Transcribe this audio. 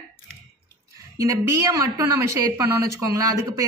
இந்த பியை மட்டும் நம்ம ஷேட் பண்ணோம்னு வச்சுக்கோங்களேன், அதுக்கு பேர்.